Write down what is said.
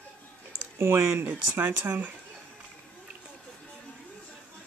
When it's nighttime.